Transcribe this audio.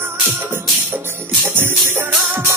(no speech)